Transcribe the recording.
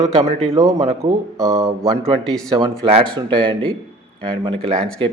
కమ్యూనిటీలో మనకు 127 ఫ్లాట్స్ ఉంటాయండి. అండ్ మనకి ల్యాండ్స్కేప్.